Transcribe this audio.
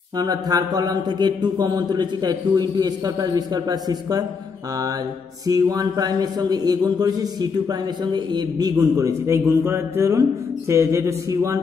আমরা third column থেকে two common তুলেছি, তাই two into a square plus b square plus c square। R C one প্রাইমের সঙ্গে এ গুণ করেছি, সি টু প্রাইমের সঙ্গে এ বি গুণ করেছি। তাই গুণ করার দরুন সে যেহেতু সি ওয়ান।